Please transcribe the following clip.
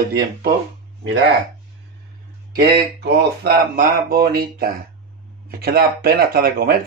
Tiempo. Mirad, qué cosa más bonita. Es que da pena hasta de comer.